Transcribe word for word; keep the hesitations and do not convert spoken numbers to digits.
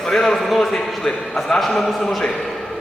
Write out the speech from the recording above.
Сварила, розвернулися і пішли. А з нашими мусимо жити.